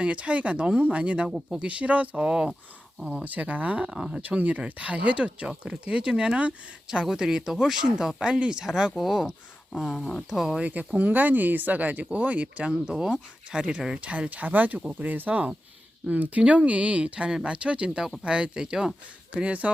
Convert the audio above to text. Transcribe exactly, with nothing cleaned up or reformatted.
차이가 너무 많이 나고 보기 싫어서 어 제가 어 정리를 다 해줬죠. 그렇게 해주면은 자구들이 또 훨씬 더 빨리 자라고 어 더 이렇게 공간이 있어 가지고 잎장도 자리를 잘 잡아주고 그래서 음 균형이 잘 맞춰진다고 봐야 되죠. 그래서.